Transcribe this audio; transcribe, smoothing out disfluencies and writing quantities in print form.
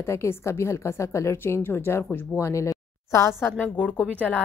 कि इसका भी हल्का सा कलर चेंज हो जाए और खुशबू आने लगे। साथ साथ मैं गुड़ को भी चला।